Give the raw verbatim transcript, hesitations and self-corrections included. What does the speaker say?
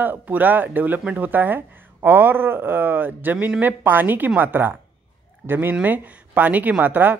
पूरा डेवलपमेंट होता है और ज़मीन में पानी की मात्रा ज़मीन में पानी की मात्रा।